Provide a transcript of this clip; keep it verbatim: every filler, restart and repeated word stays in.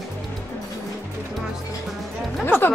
Я думаю, что Ну что,